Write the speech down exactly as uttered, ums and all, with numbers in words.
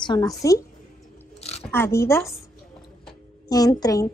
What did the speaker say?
Son así. Adidas en treinta.